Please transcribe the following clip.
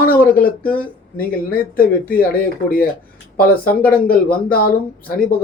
மாணவர்களுக்கு நீங்கள் நினைத்த வெற்றி அடையக்கூடிய பல சங்கடங்கள் வந்தாலும் சனி.